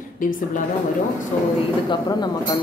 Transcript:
டிவிசிபிளாக தான் வரும். ஸோ இதுக்கப்புறம் நம்ம.